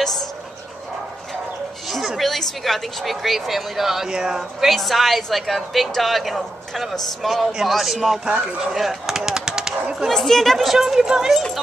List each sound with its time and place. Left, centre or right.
1.9 s speech: centre
8.3 s speech: centre
8.7 s speech: centre
10.0 s speech: centre